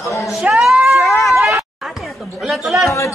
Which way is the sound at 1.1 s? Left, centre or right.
Left.